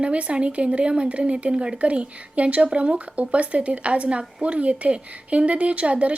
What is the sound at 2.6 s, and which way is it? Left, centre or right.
Speech, right.